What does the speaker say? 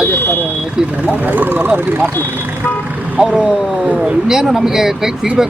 Rajesh sir AC ಇದ್ರಲ್ಲ, ಅವರು ಎಲ್ಲ ರೆಡಿ ಮಾಡ್ಸಿದ್ರು. ಅವರು ಇನ್ನೇನು ನಮಗೆ ಕೈಗೆ ಸಿಗಬೇಕು.